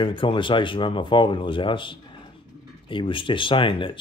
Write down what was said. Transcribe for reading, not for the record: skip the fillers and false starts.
In conversation around my father-in-law's house, he was just saying that.